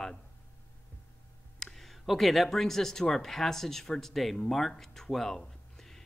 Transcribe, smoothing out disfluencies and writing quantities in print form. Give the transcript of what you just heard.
Okay, that brings us to our passage for today, Mark 12.